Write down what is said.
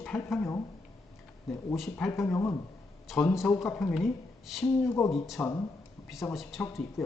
58평형. 네, 58평형은 전세호가 평균이 16억 2천, 비싼 거 17억도 있고요.